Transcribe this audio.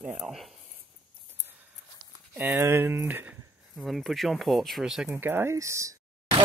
Now. And let me put you on pause for a second, guys.